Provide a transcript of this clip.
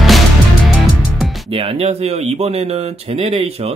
네, 안녕하세요. 이번에는 제네레이션